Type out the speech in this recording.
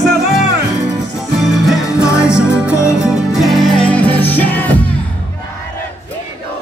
É nóis! É nóis, o povo quer.